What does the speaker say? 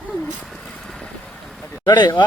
Ready.